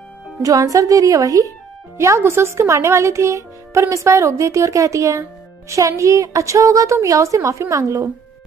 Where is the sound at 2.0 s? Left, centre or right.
Right.